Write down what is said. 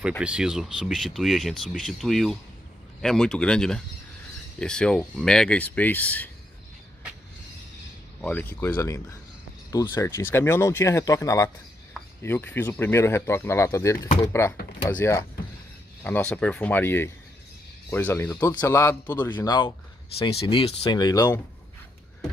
Foi preciso substituir, a gente substituiu. É muito grande, né? Esse é o Mega Space. Olha que coisa linda. Tudo certinho. Esse caminhão não tinha retoque na lata. E eu que fiz o primeiro retoque na lata dele, que foi para fazer a nossa perfumaria aí. Coisa linda. Todo selado, todo original, sem sinistro, sem leilão.